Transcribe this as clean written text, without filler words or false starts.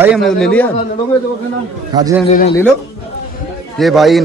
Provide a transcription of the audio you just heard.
भाई हमने तो ले लिया। हाँ जी ले लो। ये भाई।